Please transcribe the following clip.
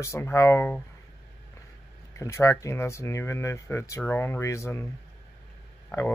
Somehow contracting this, and even if it's your own reason, I will.